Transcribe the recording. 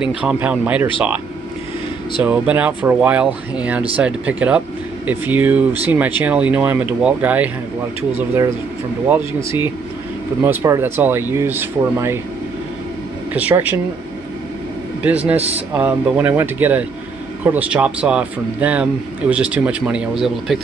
Compound miter saw. So been out for a while and decided to pick it up. If you've seen my channel, you know I'm a DeWalt guy. I have a lot of tools over there from DeWalt, as you can see. For the most part, that's all I use for my construction business. But when I went to get a cordless chop saw from them, it was just too much money. I was able to pick